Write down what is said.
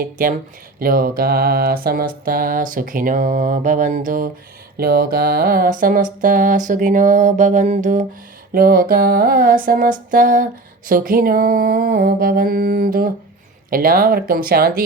നിത്യം. ലോകാ സമസ്ത സുഖിനോ ഭവന്തു. ലോകാ സമസ്ത സുഖിനോ ഭവന്തു. ലോകാ സമസ്ത സുഖിനോ ഭവന്തു. എല്ലാവർക്കും ശാന്തി.